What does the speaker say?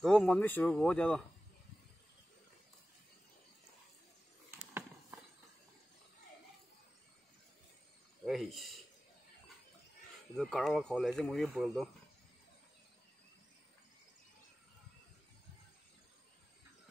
To moikhan bi shuru kuribo etia toh. Eish. Etu kara para khabole ase, moi bi boil toh.